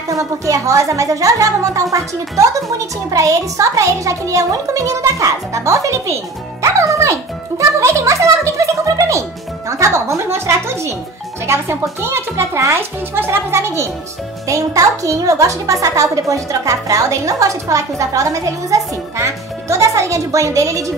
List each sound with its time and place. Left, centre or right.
0.1 s a child's voice: right
14.5 s a child's voice: right